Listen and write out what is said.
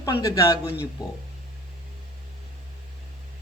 Panggagago niyo po.